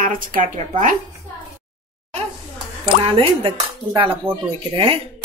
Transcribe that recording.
அரைச்சி காட்டுறப்ப இப்போ நான் இந்த குண்டால போட்டு வைக்கிறேன்.